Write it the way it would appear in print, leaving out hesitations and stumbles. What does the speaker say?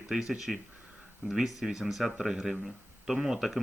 283 гривні. Тому таким